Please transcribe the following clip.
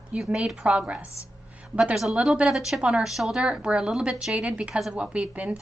You've made progress. But there's a little bit of a chip on our shoulder. We're a little bit jaded because of what we've been